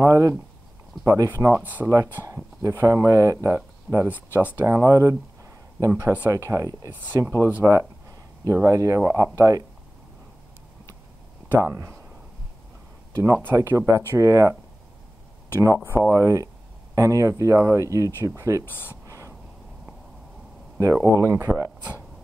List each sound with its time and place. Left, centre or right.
0.0 s speech: right
1.6 s speech: right
2.2 s speech: right
4.6 s speech: right
11.4 s speech: right
13.1 s speech: right
13.4 s speech: right
15.6 s speech: right
15.9 s speech: right
16.2 s speech: right
19.0 s a sound: right
20.8 s speech: right